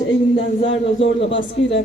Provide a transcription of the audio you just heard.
Evinden zarla zorla baskıyla.